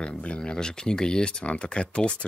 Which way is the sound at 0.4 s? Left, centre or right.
Centre.